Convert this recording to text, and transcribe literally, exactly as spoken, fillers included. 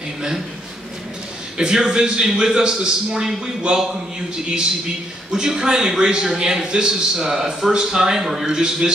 Amen. If you're visiting with us this morning, we welcome you to E C B. Would you kindly raise your hand if this is uh, a first time or you're just visiting?